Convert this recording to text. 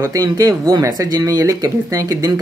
होते हैं इनके वो मैसेज जिनमें ये लिख के भेजते हैं कि दिन।